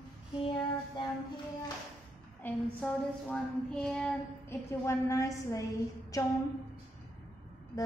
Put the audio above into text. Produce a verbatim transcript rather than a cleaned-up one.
Here, down here, and so this one here. If you want nicely join.